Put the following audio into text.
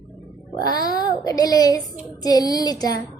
വാ, കണ്ടില്ലേ ഗൈസ്, ജെല്ലിട്ടാ.